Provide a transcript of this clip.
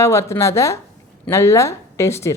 வறுத்துனா தான் நல்லா டேஸ்ட் இருக்கும்.